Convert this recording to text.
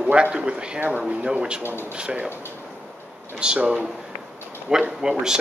Whacked it with a hammer, we know which one would fail. And so what we're